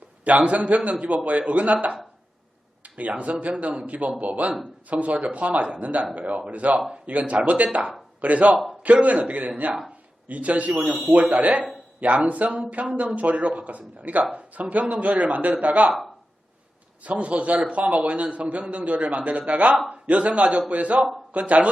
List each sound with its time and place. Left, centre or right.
0.3 s a man's voice: right
6.7 s speech: centre
7.0 s a man's voice: right
10.8 s speech: centre
11.0 s a man's voice: right
17.0 s a man's voice: right